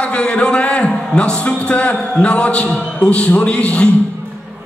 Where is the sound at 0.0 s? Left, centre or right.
Centre.